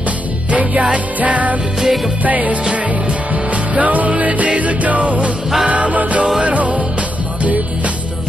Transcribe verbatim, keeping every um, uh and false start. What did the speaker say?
Ain't got time to take a fast train. Lonely days are gone, I'm a going home. My baby.